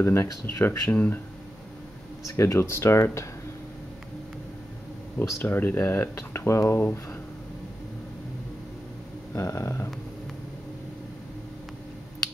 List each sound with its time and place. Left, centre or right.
0.0 s speech: left
2.3 s speech: left
5.4 s speech: left
9.3 s speech: left